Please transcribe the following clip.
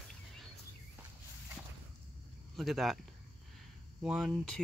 Look at that. 1, 2,